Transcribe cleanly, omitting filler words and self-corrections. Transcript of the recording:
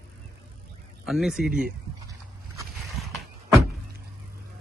అన్ని సీడీఏ.